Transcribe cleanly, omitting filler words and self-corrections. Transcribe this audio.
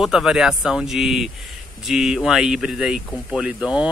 Outra variação de uma híbrida aí com Polidônia.